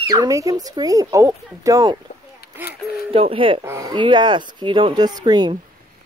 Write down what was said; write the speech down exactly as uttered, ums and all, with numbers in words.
You're gonna make him scream. Oh, don't. Don't hit. You ask. You don't just scream.